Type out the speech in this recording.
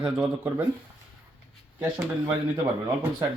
সাথে যোগাযোগ করবেন, cash on delivery নিতে পারবেন। অল্প কিছু।